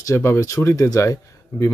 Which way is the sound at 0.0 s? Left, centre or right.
Left.